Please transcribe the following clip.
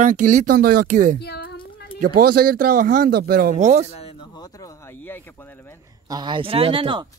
Tranquilito ando yo aquí, ve. Yo puedo seguir trabajando, pero vos. La de nosotros, allí hay que ponerle mente. Ah, es cierto. Neno.